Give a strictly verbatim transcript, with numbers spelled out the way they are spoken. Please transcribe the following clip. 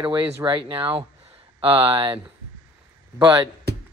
Sideways right now. Uh, but.